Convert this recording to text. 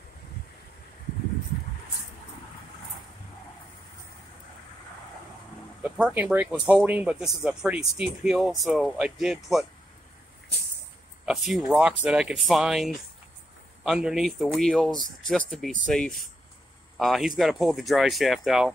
The parking brake was holding, but this is a pretty steep hill, so I did put a few rocks that I could find underneath the wheels just to be safe. He's got to pull the drive shaft out.